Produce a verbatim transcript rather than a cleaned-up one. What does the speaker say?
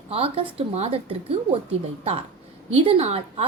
August மாதத்திற்கு ஒத்திவைத்தார். இதனால்.